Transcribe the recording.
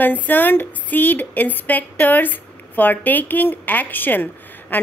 Concerned seed inspectors for taking action.